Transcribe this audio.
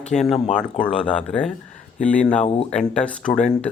ಆಯ್ಕೆಯನ್ನು ಮಾಡಿಕೊಳ್ಳೋದಾದರೆ, ಇಲ್ಲಿ ನಾವು ಎಂಟರ್ ಸ್ಟೂಡೆಂಟ್.